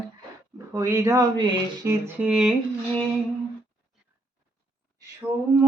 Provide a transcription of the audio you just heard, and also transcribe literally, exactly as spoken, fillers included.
ভৈরব এসেছে। সৌম।